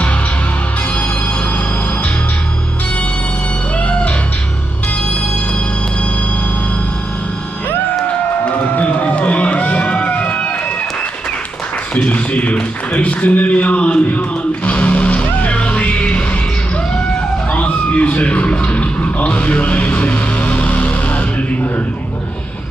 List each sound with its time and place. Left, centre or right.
3.7 s music: left
8.5 s music: left
12.0 s a sound: left
12.9 s a man's voice: left
14.0 s music: left
17.5 s a sound: left